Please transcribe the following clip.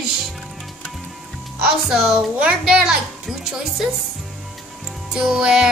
Also, weren't there like two choices to where